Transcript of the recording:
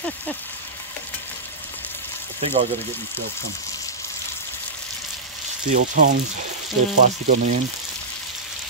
I think I've got to get myself some steel tongs. They're plastic on the end.